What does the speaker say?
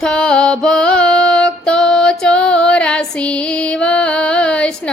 ભક્તો 84 વૈષ્ણવ.